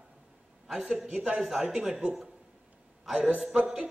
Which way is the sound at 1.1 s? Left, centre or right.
Right.